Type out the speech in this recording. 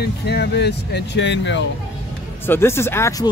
Canvas and chainmail. So this is actual